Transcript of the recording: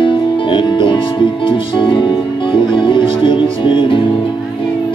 And don't speak too soon, for the wheel's still spin.